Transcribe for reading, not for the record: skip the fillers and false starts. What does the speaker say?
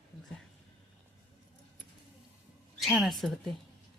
छान असं होते.